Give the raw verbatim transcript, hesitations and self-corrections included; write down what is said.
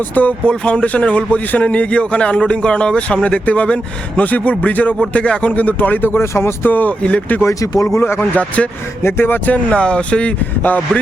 সমস্ত পোল ফাউন্ডেশনের হোল পজিশনে নিয়ে গিয়ে ওখানে আনলোডিং করানো হবে। সামনে দেখতে পাবেন নসিপুর ব্রিজের ওপর থেকে এখন কিন্তু ট্রলিতে করে সমস্ত ইলেকট্রিক ওইচি পোলগুলো এখন যাচ্ছে। দেখতে পাচ্ছেন সেই ব্রিজ।